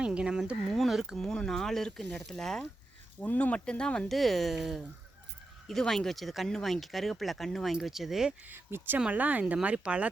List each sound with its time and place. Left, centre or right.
0.0 s speech: centre
0.7 s speech: centre
1.2 s speech: centre
3.2 s speech: left
4.1 s speech: centre
8.4 s speech: right
9.0 s speech: right